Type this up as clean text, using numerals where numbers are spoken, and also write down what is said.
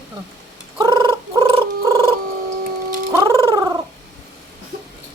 Oh.